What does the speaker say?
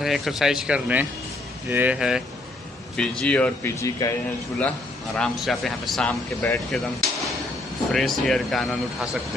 Exercise करने। ये है पीजी और पीजी का ये है झूला। आराम से आप यहाँ पे शाम के बैठ के एकदम फ्रेश एयर का आनंद उठा सकते।